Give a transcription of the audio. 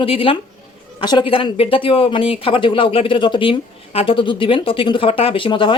দিয়ে দিলাম। আসলে কি জানেন, বেড জাতীয় মানে খাবার যেগুলো, ওগুলোর ভিতরে যত ডিম আর যত দুধ দিবেন ততই কিন্তু খাবারটা বেশি মজা হয়।